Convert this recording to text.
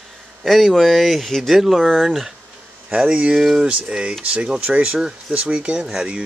Anyway, he did learn how to use a signal tracer this weekend, how to